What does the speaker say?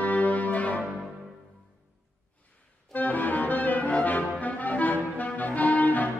(no speech)